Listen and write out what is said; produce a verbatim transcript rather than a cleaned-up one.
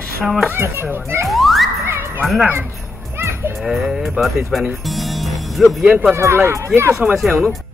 समस्या छ भने भन्दा हुन्छ। ए भतिज पनि यो बिएन प्रसादलाई के को समस्या हुनु?